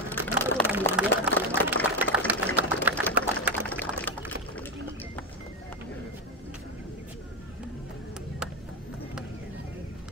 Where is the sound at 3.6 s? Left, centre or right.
Centre.